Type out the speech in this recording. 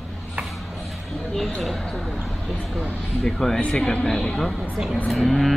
ये है एक्चुअली इसको देखो ऐसे करता है, देखो। ऐसे।